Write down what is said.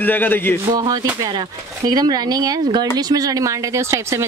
जाएगा। देखिए बहुत ही प्यारा, एकदम रनिंग है, गर्लिश में जो डिमांड रहती है उस टाइप से मिल।